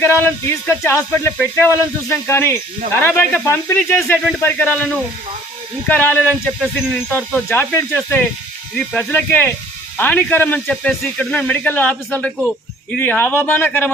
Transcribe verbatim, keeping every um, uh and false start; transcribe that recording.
పరికరాలను తీసుకొచ్చి హాస్పిటల్ పెట్టే వాళ్ళని చూసినాం, కానీ ఖరాబ్ అయితే పంపిణీ చేసేటువంటి పరికరాలను ఇంకా రాలేదని చెప్పేసి నేను ఇంతవరకు జాప్యం చేస్తే ఇది ప్రజలకే హానికరం అని చెప్పేసి ఇక్కడ ఉన్న మెడికల్ ఆఫీసర్లకు ఇది అవమానకరం.